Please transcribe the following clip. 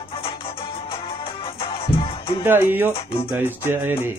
Indha iyo indha isjeceli.